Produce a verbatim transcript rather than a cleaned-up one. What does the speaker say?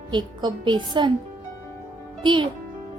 एक कप बेसन, तीळ.